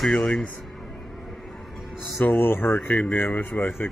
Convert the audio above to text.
Ceilings. Still a little hurricane damage, but I think